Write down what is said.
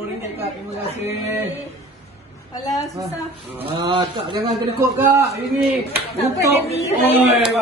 Ringgit, Kak. Terima kasih. Alah, susah. Ah, Kak, jangan kedekut, Kak. Ini untuk Oi.